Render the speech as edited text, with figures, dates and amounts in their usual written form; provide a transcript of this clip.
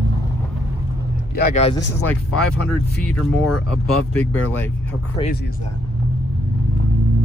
Yeah, guys, this is like 500 feet or more above Big Bear Lake. How crazy is that?